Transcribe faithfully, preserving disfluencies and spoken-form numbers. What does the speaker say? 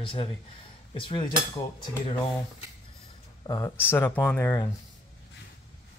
Is heavy. It's really difficult to get it all uh, set up on there and.